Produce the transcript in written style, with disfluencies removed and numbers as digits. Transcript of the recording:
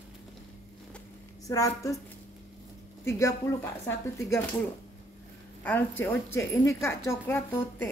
130 Kak, 130. LCOC ini Kak, coklat tote.